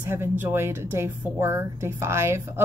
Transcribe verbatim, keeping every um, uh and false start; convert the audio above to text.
Have enjoyed day four, day five.